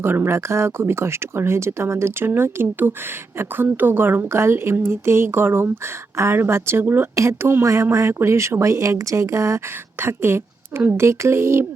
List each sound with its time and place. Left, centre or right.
0.0 s a woman's voice: right
10.0 s speech: right